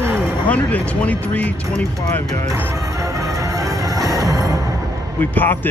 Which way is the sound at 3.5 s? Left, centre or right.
Right.